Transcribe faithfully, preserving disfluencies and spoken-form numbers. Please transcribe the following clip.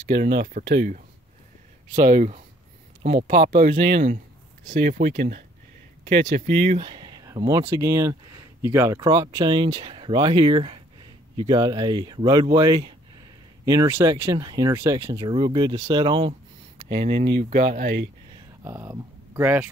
Good enough for two. So I'm gonna pop those in and see if we can catch a few. And once again, you got a crop change right here. You got a roadway intersection. Intersections are real good to set on. And then you've got a um, grass.